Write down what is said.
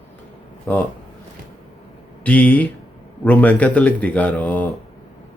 တော့ဒီ Roman Catholic တွေကတော့